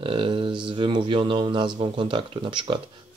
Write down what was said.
z wymówioną nazwą kontaktu, na przykład.